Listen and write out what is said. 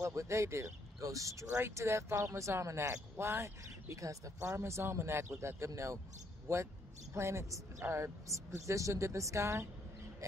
What would they do? Go straight to that Farmer's Almanac. Why? Because the Farmer's Almanac would let them know what planets are positioned in the sky.